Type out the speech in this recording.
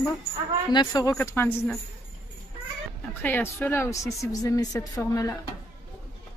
9,99 €. Après, il y a ceux-là aussi, si vous aimez cette forme-là.